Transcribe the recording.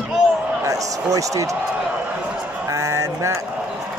That's hoisted, and that.